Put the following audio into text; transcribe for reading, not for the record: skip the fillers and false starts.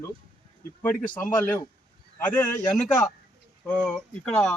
ఇప్పటికీ స్తంభాలు లేవు. అదే వెనుక ఇక్కడ.